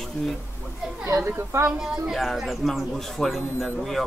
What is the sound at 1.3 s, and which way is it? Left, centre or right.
Speech, right.